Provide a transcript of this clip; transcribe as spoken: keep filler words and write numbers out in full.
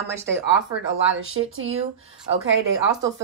Much they offered a lot of shit to you, okay? They also feel